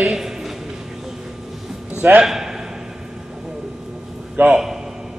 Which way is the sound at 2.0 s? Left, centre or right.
Right.